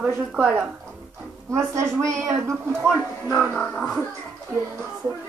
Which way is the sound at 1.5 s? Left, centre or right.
Right.